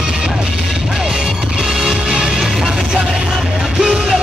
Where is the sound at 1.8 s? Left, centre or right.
Centre.